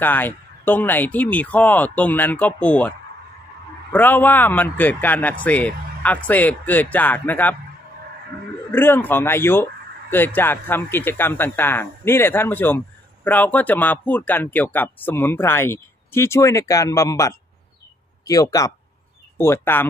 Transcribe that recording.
กาย ตรงไหนที่มีข้อตรงนั้นก็ปวด เพราะว่ามันเกิดการอักเสบ อักเสบเกิดจากนะครับ เรื่องของอายุเกิดจากทำกิจกรรมต่างๆ นี่แหละท่านผู้ชม เราก็จะมาพูดกันเกี่ยวกับสมุนไพรที่ช่วยในการบำบัดเกี่ยวกับปวดตาม